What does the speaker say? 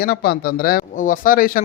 ಏನಪ್ಪಾ ಅಂತಂದ್ರೆ, ಹೊಸ ರೇಷನ್.